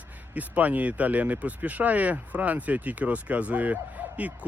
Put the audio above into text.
Іспанія, Італія не поспішає, Франція тільки розказує і.